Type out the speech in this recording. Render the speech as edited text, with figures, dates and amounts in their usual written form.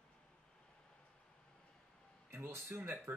And we'll assume that